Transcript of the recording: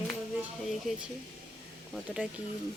ভাবে রেখেছি, কতটা কি।